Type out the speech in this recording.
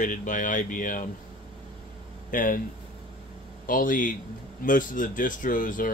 By IBM, and most of the distros are